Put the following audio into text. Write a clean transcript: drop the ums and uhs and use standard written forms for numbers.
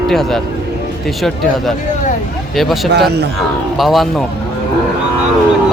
63,000, 63,000। এ পাশেরটা? 52।